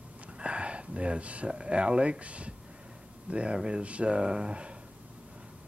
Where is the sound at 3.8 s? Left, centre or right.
Right.